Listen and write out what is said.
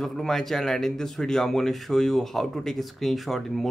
Welcome to my channel, and in this video I'm going to show you how to take a screenshot in